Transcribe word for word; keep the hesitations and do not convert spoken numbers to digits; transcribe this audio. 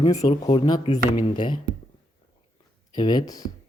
Dördüncü soru koordinat düzleminde. Evet.